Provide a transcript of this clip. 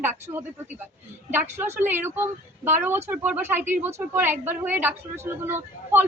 ডাকসু হবে প্রতিবার। ডাকসু আসলে এরকম 12 বছর পর বা 37 বছর পর একবার হয়ে ডাকসুর আসলে কোনো ফল।